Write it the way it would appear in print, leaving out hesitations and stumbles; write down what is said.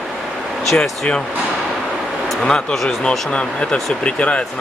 частью. Она тоже изношена. Это все притирается.